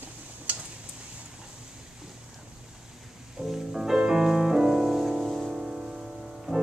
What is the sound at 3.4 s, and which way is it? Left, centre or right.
Music, centre.